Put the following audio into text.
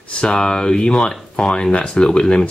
So you might find that's a little bit limited.